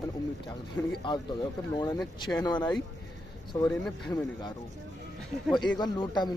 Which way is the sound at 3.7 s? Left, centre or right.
Centre.